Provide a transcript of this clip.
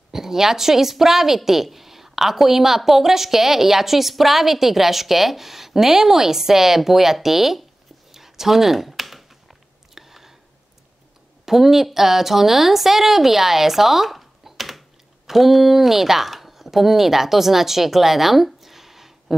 Ja ću ispraviti. Ako ima pogreške, ja ću ispraviti greške. Nemoj se bojati. 저는 세르비아에서 봅니다. 봅니다. To znači gledam.